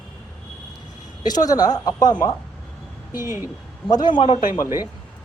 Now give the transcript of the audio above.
ಎಷ್ಟೋ ಜನ ಅಪ್ಪ ಅಮ್ಮ ಈ ಮದುವೆ ಮಾಡೋ ಟೈಮಲ್ಲಿ.